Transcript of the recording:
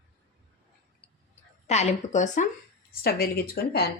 తాలింపు కోసం స్టవ్ వెలిగించుకొని ప్యాన్.